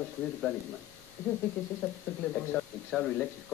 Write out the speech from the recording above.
Σημείο του πλανήτη μας. Δείτε κι εσείς από το Εξάλλου οι λέξεις.